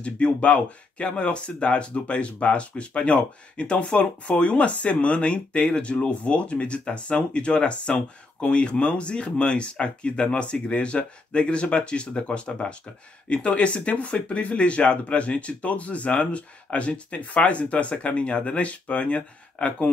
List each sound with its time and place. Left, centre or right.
0.0 s speech: left